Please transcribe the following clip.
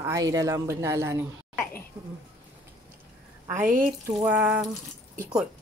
Air dalam benda ni. Air tuang ikut.